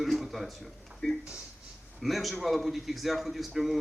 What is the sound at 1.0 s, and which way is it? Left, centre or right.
Speech, centre.